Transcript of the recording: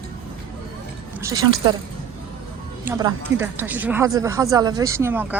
64. Dobra, idę. Cześć, już wychodzę, wychodzę, ale wyjść nie mogę.